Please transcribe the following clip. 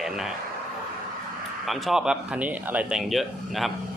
นนะฮะ ความชอบครับคันนี้อะไรแต่งเยอะนะครับ